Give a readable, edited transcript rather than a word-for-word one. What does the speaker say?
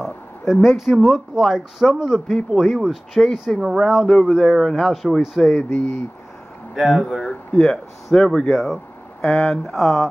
It makes him look like some of the people he was chasing around over there in, how shall we say, the desert. Yes, there we go. And